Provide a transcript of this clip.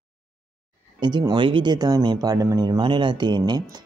ඉතින් ඔය විදිහ තමයි මේ පාඩම නිර්මාණය වෙලා තියෙන්නේ.